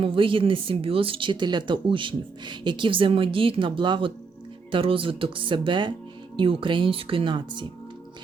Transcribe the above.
Взаємовигідний симбіоз вчителя та учнів, які взаємодіють на благо та розвиток себе і української нації.